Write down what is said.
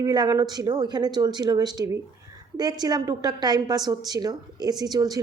TV লাগানো ছিল, ওইখানে চলছিল বেশ টিভি, দেখছিলাম, টুকটাক টাইম পাস হচ্ছিলো, এসি চলছিল।